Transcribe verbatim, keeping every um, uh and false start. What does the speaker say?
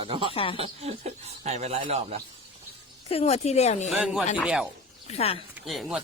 เนาะ ค่ะ ให้ไปหลายรอบแล้ว คืองวดที่แล้วนี่ เมื่องวดที่แล้ว ค่ะ นี่งวด